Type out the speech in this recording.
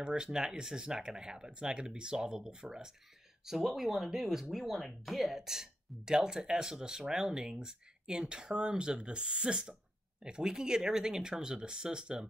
Universe, this is not going to happen. It's not going to be solvable for us. So what we want to do is we want to get delta S of the surroundings in terms of the system. If we can get everything in terms of the system,